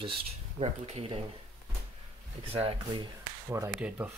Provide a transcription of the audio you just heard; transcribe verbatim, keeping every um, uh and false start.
Just replicating exactly what I did before.